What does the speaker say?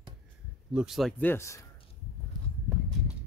Looks like this.